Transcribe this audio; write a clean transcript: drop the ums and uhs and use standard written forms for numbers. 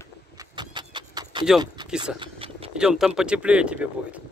Идем, киса. Идем, там потеплее тебе будет.